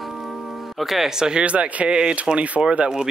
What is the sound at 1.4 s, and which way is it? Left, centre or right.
Speech, right.